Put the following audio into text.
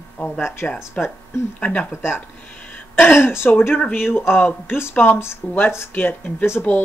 all that jazz. But enough with that. So we're doing a review of Goosebumps Let's Get Invisible.